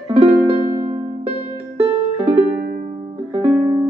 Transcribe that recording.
(no speech)